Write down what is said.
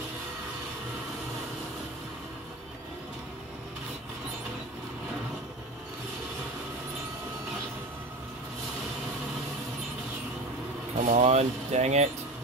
Come on, dang it.